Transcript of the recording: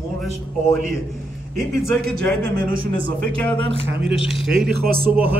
مرغش عالیه. این پیتزایی که جدید به منوشون اضافه کردن، خمیرش خیلی خاص و باحاله.